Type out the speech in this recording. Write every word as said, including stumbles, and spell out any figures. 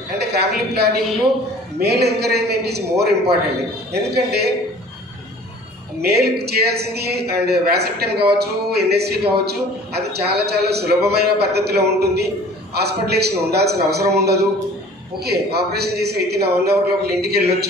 అంటే ఫ్యామిలీ ప్లానింగ్లో male encouragement is more important. ఎందుకంటే మేల్కి చేయాల్సింది అండ్ వ్యాసెక్టమీ కావచ్చు, ఎన్ఎస్సి కావచ్చు, అది చాలా చాలా సులభమైన పద్ధతిలో ఉంటుంది. హాస్పిటలైజేషన్ ఉండాల్సిన అవసరం ఉండదు. ఓకే, ఆపరేషన్ చేసి with in one hour లోపల ఇంటికి వెళ్ళొచ్చు.